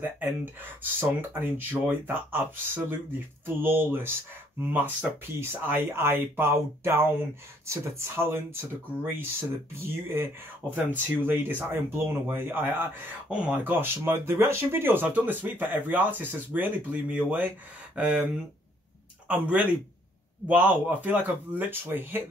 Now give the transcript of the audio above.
The end song and enjoy that absolutely flawless masterpiece. I bow down to the talent, to the grace, to the beauty of them two ladies. I am blown away. Oh my gosh, the reaction videos I've done this week for every artist has really blew me away. I'm really, wow, I feel like I've literally hit